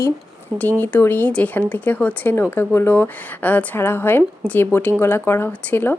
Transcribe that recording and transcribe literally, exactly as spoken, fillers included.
ডিঙি তরি, যেখান থেকে হচ্ছে নৌকাগুলো ছাড়া হয়, যে বোটিংগুলো করা হচ্ছিল।